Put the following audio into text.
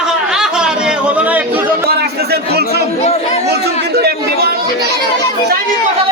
আরে হলো না একটু জন্য। আসতেছেন কুলসুম, কুলসুম কিন্তু একটি বল চাইনিজ।